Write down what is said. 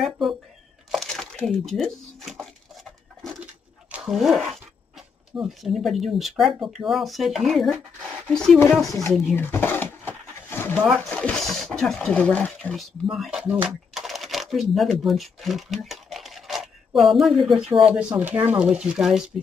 Scrapbook pages. Cool. Well, if anybody doing scrapbook, you're all set here. Let me see what else is in here. The box is stuffed to the rafters. My Lord. There's another bunch of papers. Well, I'm not going to go through all this on camera with you guys.